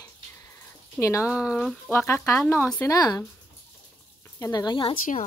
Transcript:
Nim no ua qab qab noj xwb na. Cov ntawm ko yog dab tsi os?